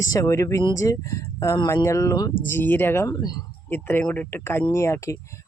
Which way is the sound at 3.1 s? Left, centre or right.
Left.